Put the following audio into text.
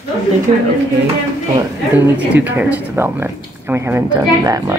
They're doing okay, but they need to do character development, and we haven't done that much.